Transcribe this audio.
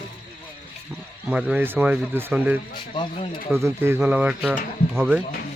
মাঝামাঝি সময় বিদ্যুৎ সাউন্ডের নতুন 23 মাল আবার একটা হবে।